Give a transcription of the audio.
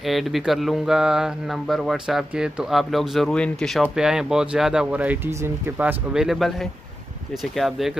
Add भी कर लूँगा नंबर व्हाट्सएप के। तो आप लोग ज़रूर इनके शॉप पे आएँ, बहुत ज़्यादा वैरायटीज़ इनके पास अवेलेबल है, जैसे कि आप देख।